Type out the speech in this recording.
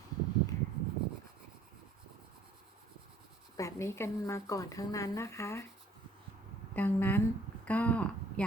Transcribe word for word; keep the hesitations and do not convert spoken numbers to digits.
แบบนี้กันมาก่อนทั้งนั้นนะคะ ดังนั้นก็อย่า